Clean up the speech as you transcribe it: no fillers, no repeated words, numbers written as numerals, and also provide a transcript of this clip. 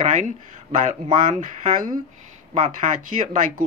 ក្រែន ដែលបានហៅបាទថាជាដៃគូ។